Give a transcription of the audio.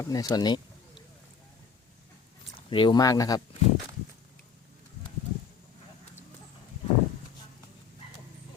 ในส่วนนี้ เร็วมากนะครับ